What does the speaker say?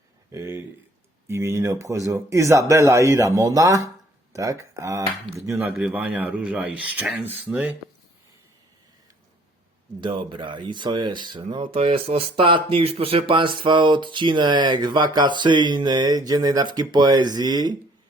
Imieniny obchodzą Izabela i Ramona, tak? A w dniu nagrywania Róża i Szczęsny. Dobra, i co jeszcze? No to jest ostatni już, proszę Państwa, odcinek wakacyjny Dziennej Dawki Poezji.